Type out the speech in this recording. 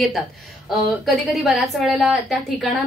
येतात. कधी कधी बऱ्याच वेळेला त्या ठिकाणा.